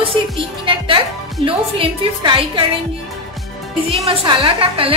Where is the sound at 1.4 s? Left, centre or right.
Centre.